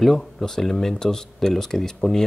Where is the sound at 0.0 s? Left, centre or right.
Centre.